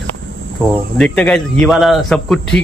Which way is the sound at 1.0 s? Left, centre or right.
Centre.